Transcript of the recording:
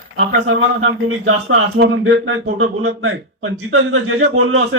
आपल्या सर्वांना सांगतो, मी जास्त आश्वासन देत नाही, खोटं बोलत नाही, पण जिथं जिथं जे जे बोललो असेल.